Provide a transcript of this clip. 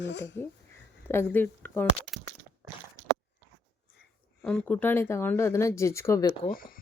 ನೀಟಾಗಿ ತೆಗೆದಿಟ್ಕೊಂಡು ಒಂದು ಕುಟಾಣಿ ತಗೊಂಡು ಅದನ್ನು ಜಜ್ಕೋಬೇಕು.